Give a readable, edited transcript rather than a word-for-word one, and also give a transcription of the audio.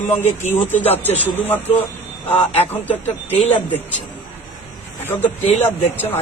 পশ্চিমবঙ্গে কি হতে যাচ্ছে শুধুমাত্র এখন তো একটা ট্রেইলার দেখছেন, এখন তো ট্রেইলার দেখছেন।